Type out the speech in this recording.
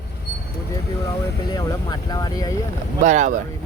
હું જે પીવડાવું એ પેલી હમણાં માટલાવાળી આવી ને. બરાબર.